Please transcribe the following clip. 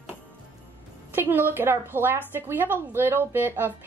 Taking a look at our plastic, we have a little bit of